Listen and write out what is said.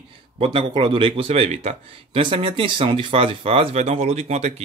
Bota na calculadora aí que você vai ver, tá? Então essa minha tensão de fase em fase vai dar um valor de quanto aqui?